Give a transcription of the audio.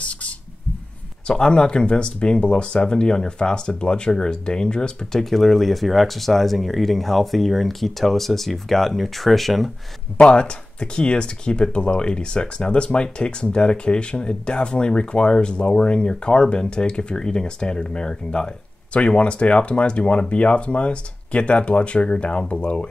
So I'm not convinced being below 70 on your fasted blood sugar is dangerous, particularly if you're exercising, you're eating healthy, you're in ketosis, you've got nutrition. But the key is to keep it below 86. Now this might take some dedication. It definitely requires lowering your carb intake if you're eating a standard American diet. So you want to stay optimized, you want to be optimized, get that blood sugar down below